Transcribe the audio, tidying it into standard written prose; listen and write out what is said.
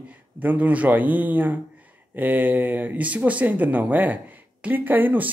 dando um joinha. E se você ainda não é, clica aí no